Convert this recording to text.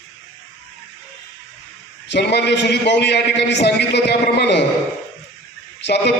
सन्मान्य सुजित भाऊनी या ठिकाणी सांगितलं त्याप्रमाणे सातत्य.